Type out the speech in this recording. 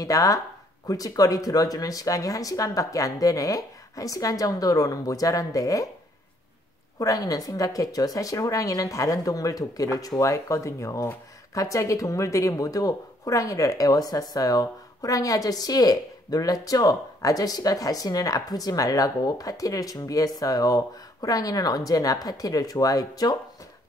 골칫거리 들어주는 시간이 1시간밖에 안 되네. 1시간 정도로는 모자란데. 호랑이는 생각했죠. 사실 호랑이는 다른 동물 돕기를 좋아했거든요. 갑자기 동물들이 모두 호랑이를 에워쌌어요. 호랑이 아저씨, 놀랐죠? 아저씨가 다시는 아프지 말라고 파티를 준비했어요. 호랑이는 언제나 파티를 좋아했죠?